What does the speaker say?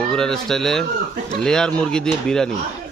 বগুড়ার স্টাইলে লেয়ার মুরগি দিয়ে বিরিয়ানি।